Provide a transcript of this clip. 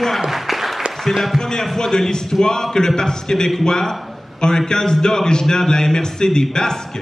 C'est la première fois de l'histoire que le Parti québécois a un candidat originaire de la MRC des Basques.